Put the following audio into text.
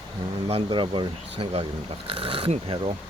만들어 볼 생각입니다. 큰 배로.